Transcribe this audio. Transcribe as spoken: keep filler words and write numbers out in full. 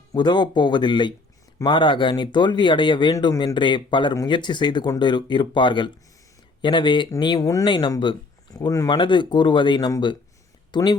உதவப்போவதில்லை. மாறாக நீ தோல்வி அடைய வேண்டும் என்றே பலர் முயற்சி செய்து கொண்டு இருப்பார்கள். எனவே நீ உன்னை நம்பு. உன் மனது கூறுவதை நம்பு. துணிவு.